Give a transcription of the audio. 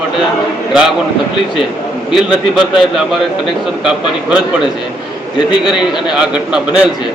માટે ગ્રાહકોને તકલીફ છે. બિલ નથી ભરતા એટલે અમારે કનેક્શન કાપવાની ફરજ પડે છે, જેથી કરી અને આ ઘટના બનેલ છે.